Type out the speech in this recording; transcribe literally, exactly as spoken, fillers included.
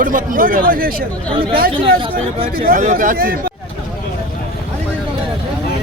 Road పోసేశారు. రెండు బ్యాచ్లు వేసుకొని కొద్ది రోడ్డు.